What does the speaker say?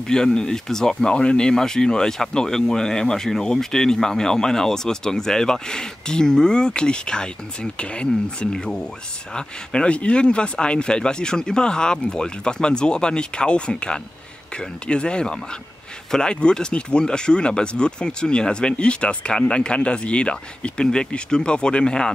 Ich besorge mir auch eine Nähmaschine oder ich habe noch irgendwo eine Nähmaschine rumstehen. Ich mache mir auch meine Ausrüstung selber. Die Möglichkeiten sind grenzenlos. Ja? Wenn euch irgendwas einfällt, was ihr schon immer haben wolltet, was man so aber nicht kaufen kann, könnt ihr selber machen. Vielleicht wird es nicht wunderschön, aber es wird funktionieren. Also wenn ich das kann, dann kann das jeder. Ich bin wirklich Stümper vor dem Herrn.